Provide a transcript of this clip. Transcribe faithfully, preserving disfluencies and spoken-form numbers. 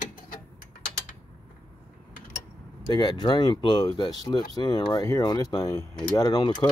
They got drain plugs that slips in right here on this thing. They got it on the cover.